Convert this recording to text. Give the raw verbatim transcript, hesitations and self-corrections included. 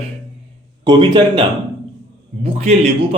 কবিতার নাম বুকে লেবু।